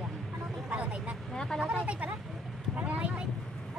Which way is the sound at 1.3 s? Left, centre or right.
Centre.